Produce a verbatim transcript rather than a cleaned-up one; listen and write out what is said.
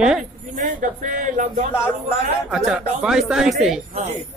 स्थिति में जब से लॉकडाउन चालू हुआ है। अच्छा, बाईस तारीख से ही। हाँ।